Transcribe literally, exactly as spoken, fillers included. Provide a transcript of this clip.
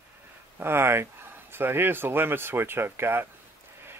Alright, so here's the limit switch I've got.